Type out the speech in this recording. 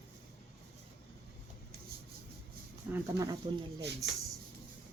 Butangan ta man aton nga legs.